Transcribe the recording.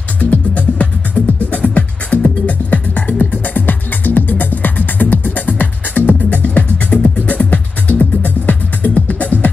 (no speech)